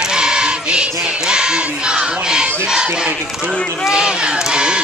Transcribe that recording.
Gets back up to the 26, going to make it 3rd and 9 for the.